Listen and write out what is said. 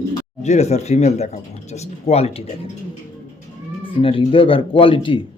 জি রে sir, female দেখাবো, just quality দেখেন। সিনার হৃদয় ভাইয়ের কোয়ালিটি।